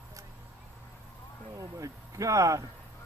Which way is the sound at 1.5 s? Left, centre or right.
Right.